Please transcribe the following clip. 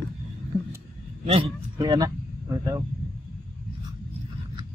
នេះឃ្លានណាមើលទៅ។